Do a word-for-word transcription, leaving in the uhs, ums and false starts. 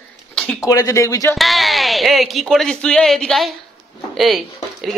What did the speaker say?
কি করেছে দেখবি চ। এই কি করেছিস তুই? এদিকে আয়, এই এদিকে।